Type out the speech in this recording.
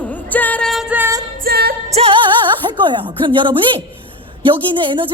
짜라짜짜짜 할 거예요. 그럼 여러분이 여기 있는 에너지.